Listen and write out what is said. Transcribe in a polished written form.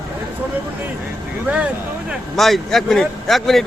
ভাই, এক মিনিট, এক মিনিট।